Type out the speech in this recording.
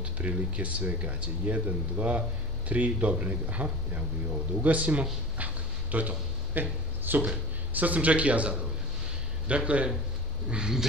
Otprilike sve gađa. 1, 2, 3, dobro, aha, evo ga i ovo da ugasimo. Evo ga, to je to. E, super. Sad sam čak i ja zadovoljan. Dakle,